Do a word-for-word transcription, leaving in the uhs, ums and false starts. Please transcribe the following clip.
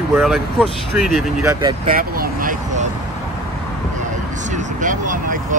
Where, like across the street even, you got that Babylon nightclub. Uh, you can see there's a Babylon nightclub.